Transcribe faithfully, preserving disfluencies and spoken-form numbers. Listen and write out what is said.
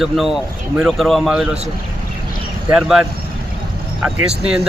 મુજબનો ઉમેરો કરવામાં આવેલો છે. ત્યારબાદ આ કેસની અંદર.